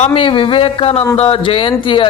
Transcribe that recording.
ಸ್ವಾಮಿ ವಿವೇಕಾನಂದ ಜಯಂತಿಯ.